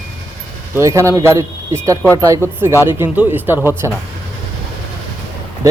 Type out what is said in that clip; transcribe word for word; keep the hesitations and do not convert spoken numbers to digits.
তো এখানে আমি গাড়ি স্টার্ট করার ট্রাই করতেছি, গাড়ি কিন্তু স্টার্ট হচ্ছে না।